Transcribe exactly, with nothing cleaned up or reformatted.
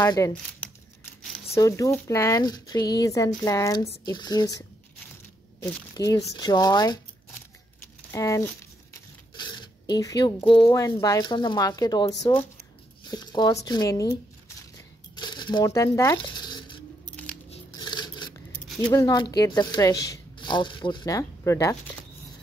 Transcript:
Garden. So do plant trees and plants. It gives it gives joy. And if you go and buy from the market also, it costs many more than that. You will not get the fresh output na product.